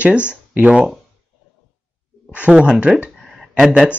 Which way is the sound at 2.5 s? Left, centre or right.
Centre.